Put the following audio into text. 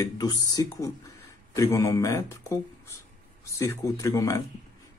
Do ciclo trigonométrico, círculo trigonométrico.